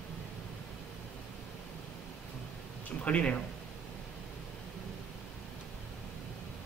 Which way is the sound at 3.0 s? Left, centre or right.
Left.